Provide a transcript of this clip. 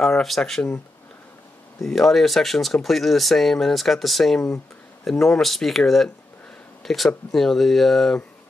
RF section. The audio section is completely the same, and it's got the same enormous speaker that takes up, you know, the